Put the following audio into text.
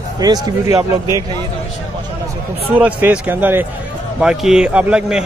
Face की beauty आप लोग देख रहे हैं, माशाअल्लाह से खूबसूरत फेस के अंदर है। बाकी अबलग में।